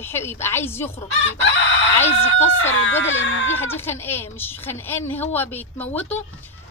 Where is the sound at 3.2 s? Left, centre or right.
Left.